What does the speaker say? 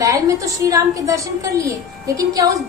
बैल में तो श्री राम के दर्शन कर लिए, लेकिन क्या उस